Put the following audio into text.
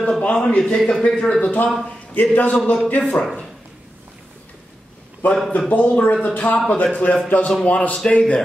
At the bottom, you take a picture at the top, it doesn't look different. But the boulder at the top of the cliff doesn't want to stay there.